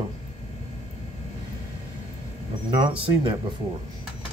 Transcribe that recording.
I've not seen that before.